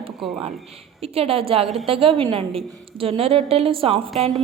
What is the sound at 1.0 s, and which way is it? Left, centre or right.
A woman's voice, centre.